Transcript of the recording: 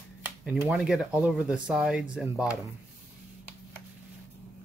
And you want to get it all over the sides and bottom.